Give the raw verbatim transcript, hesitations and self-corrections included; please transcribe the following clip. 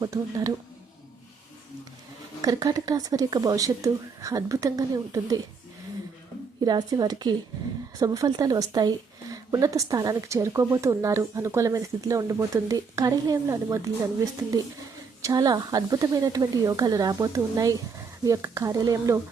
ఉన్నారు. కర్కాటక రాశి వారి యొక్క భవిష్యత్తు అద్భుతంగానే ఉంటుంది. ఈ రాశి వారికి శుభ ఫలితాలు వస్తాయి. ఉన్నత స్థానానికి చేరుకోబోతూ ఉన్నారు. అనుకూలమైన స్థితిలో ఉండబోతుంది. కార్యాలయంలో అనుమతులు అనిపిస్తుంది. చాలా అద్భుతమైనటువంటి యోగాలు రాబోతూ ఉన్నాయి. మీ యొక్క కార్యాలయంలో.